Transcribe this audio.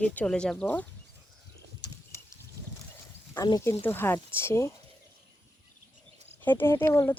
চলে যাব। আমি কিন্তু হাঁটছি, হেঁটে হেঁটে মূলত।